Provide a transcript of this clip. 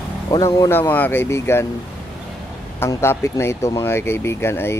Unang-una mga kaibigan, ang topic na ito mga kaibigan ay